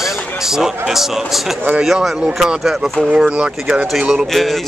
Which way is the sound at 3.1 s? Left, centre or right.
Right.